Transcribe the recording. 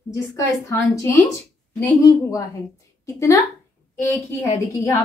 जिसका स्थान चेंज नहीं हुआ है। कितना? एक ही है। देखिए यहाँ।